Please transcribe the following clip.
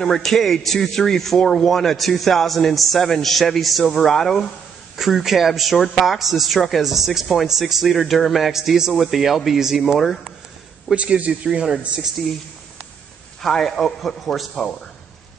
Number K2341, a 2007 Chevy Silverado crew cab short box. This truck has a 6.6 liter Duramax diesel with the LBZ motor, which gives you 360 high output horsepower.